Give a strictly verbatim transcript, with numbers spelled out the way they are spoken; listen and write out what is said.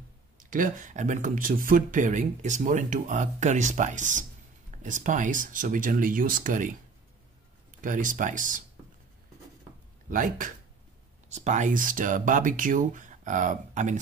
Clear? And when it comes to food pairing, it's more into a curry spice. A spice, so we generally use curry, curry spice, like spiced uh, barbecue, uh, I mean.